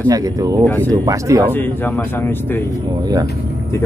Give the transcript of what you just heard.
Gitu. Oh, gitu pasti ya. Kasih sama sang istri. Oh iya.